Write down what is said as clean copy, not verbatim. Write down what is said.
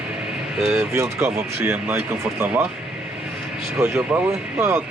Wyjątkowo przyjemna i komfortowa, jeśli chodzi o wały. No.